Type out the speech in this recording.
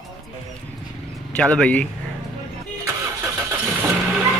चल भाई।